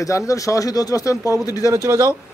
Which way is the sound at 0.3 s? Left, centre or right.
Left.